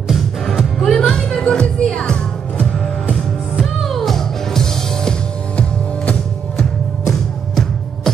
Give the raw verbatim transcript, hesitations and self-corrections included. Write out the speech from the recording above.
Con le mani per cortesia. Su!